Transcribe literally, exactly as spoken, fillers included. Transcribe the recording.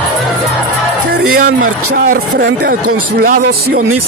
Querían marchar frente al consulado sionista.